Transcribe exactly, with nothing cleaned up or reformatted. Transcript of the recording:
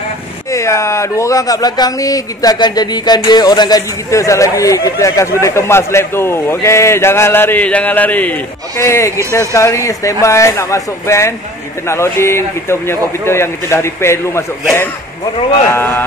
Okey, uh, dua orang kat belakang ni kita akan jadikan dia orang gaji kita sekali lagi. Kita akan suruh dia kemas lab tu. Okey, jangan lari, jangan lari. Okey, kita sekarang ni standby nak masuk van. Kita nak loading kita punya komputer yang kita dah repair dulu masuk van. Uh,